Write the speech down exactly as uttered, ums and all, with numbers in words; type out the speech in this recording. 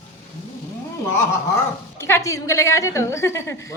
কি খাচ্ছিস? মুখে লেগে আছে তো।